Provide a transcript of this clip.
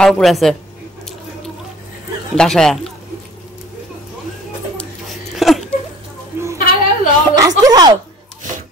উপরে আছে ডাসায়া। আস্তে খাও।